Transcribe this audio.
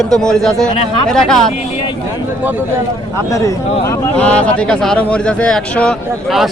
কিন্তু মরিচ আছে, এটা কার? আপনারই? আচ্ছা ঠিক আছে, আরো মরিচ আছে 180।